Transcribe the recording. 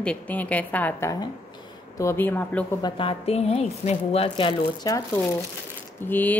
देखते हैं कैसा आता है। तो अभी हम आप लोग को बताते हैं इसमें हुआ क्या लोचा। तो ये।